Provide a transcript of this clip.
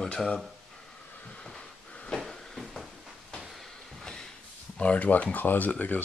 Tub. Large walk-in closet that goes